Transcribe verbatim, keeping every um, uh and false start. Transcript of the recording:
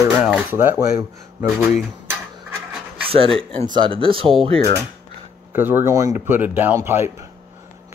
Around. So that way, whenever we set it inside of this hole here, because we're going to put a down pipe.